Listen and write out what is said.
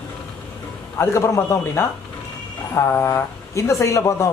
அதுக்கப்புறம் பார்த்தோம் அப்படின்னா இந்த சைடில் பார்த்தோம்.